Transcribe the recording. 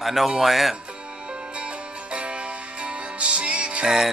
I know who I am. And